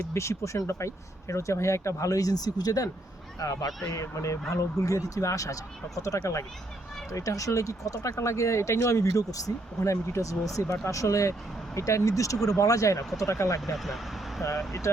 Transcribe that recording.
বেশি পোর্শনটা পাই, সেটা হচ্ছে ভাইয়া একটা ভালো এজেন্সি খুঁজে দেন, বাট মানে ভালো বুলগেরিয়াতে কীভাবে আসা যায় বা কত টাকা লাগে। তো এটা আসলে কি কত টাকা লাগে এটা নিয়েও আমি ভিডিও করছি, ওখানে আমি ডিটেলস বলছি, বাট আসলে এটা নির্দিষ্ট করে বলা যায় না কত টাকা লাগবে আপনার। এটা।